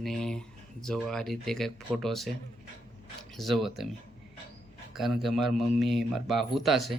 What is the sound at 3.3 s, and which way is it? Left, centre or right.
Speech, centre.